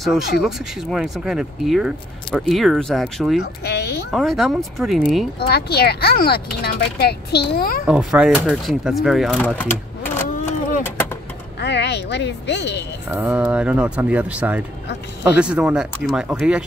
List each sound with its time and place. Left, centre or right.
0.4 s speech: centre
3.6 s a sound: left
4.1 s speech: centre
5.5 s speech: left
7.8 s speech: centre
11.6 s speech: left
13.1 s speech: centre